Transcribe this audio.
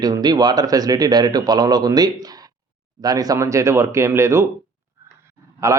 ఉంది. Water facility direct పొలంలోకి ఉంది. దానికి సంబంధించి అయితే వర్క్ ఏం లేదు. అలా.